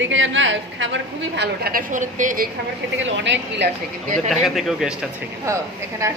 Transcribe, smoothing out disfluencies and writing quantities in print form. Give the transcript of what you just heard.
না, খাবার খুবই ভালো। ঢাকা শহরেতে এই খাবার খেতে গেলে অনেক বিল আসে, কিন্তু আমাদের ঢাকা থেকেও গেস্ট আছে। হ্যাঁ, এখানে।